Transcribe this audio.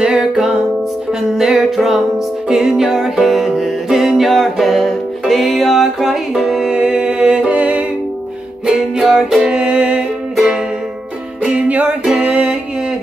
Their guns and their drums in your head, they are crying. In your head, in your head.